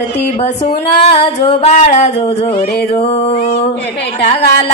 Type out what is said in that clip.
ती बसून जो बाळा जो जो रे जो. फेटा घाला.